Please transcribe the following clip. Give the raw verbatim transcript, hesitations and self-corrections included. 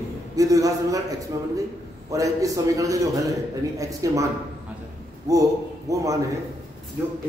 ये द्विघात समीकरण x में बन गई और इस समीकरण के जो हल है यानी x के मान, हाँ सर। वो वो मान है जो।